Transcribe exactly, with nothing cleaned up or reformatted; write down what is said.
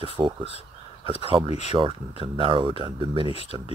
The focus has probably shortened and narrowed and diminished and